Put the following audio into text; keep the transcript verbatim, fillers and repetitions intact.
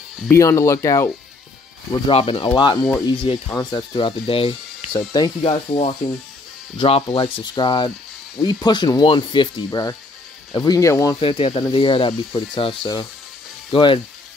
Be on the lookout. We're dropping a lot more E Z A concepts throughout the day. So thank you guys for watching. Drop a like, subscribe. We pushing one fifty, bro. If we can get one fifty at the end of the year, that'd be pretty tough. So go ahead.